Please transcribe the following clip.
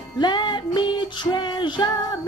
Let me treasure.